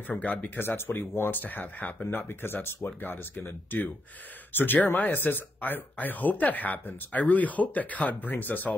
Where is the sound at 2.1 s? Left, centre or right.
Left.